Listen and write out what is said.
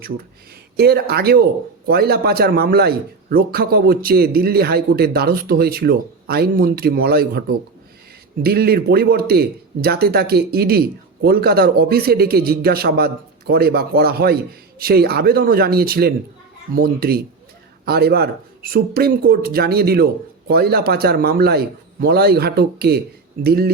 এর আগেও কয়লা পাচার মামলায় রক্ষাকবচ চেয়ে দিল্লি হাইকোর্টের দ্বারস্থ হয়েছিল আইনমন্ত্রী মলয় ঘটক। দিল্লির পরিবর্তে যাতে তাকে ইডি কলকাতার অফিসে ডেকে জিজ্ঞাসাবাদ করে বা করা হয়, সেই আবেদনও জানিয়েছিলেন মন্ত্রী। আর এবার সুপ্রিম কোর্ট জানিয়ে দিল, কয়লা পাচার মামলায় মলয় ঘটককে দিল্লি।